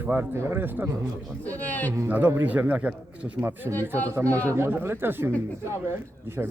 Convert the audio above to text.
Czwartej, a reszta to co tam. Na dobrych ziemiach, jak ktoś ma pszenicę, to tam może, ale też i dzisiaj.